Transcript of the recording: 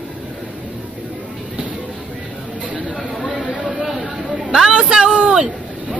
¡Vamos, Saúl!